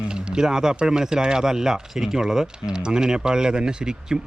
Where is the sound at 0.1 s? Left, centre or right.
Right.